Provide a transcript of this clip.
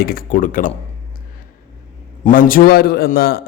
കൊടുക്കണം. മഞ്ജു വാര്യർ എന്ന